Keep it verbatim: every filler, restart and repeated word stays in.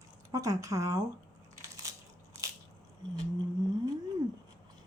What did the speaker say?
ผักกาดขาว อืม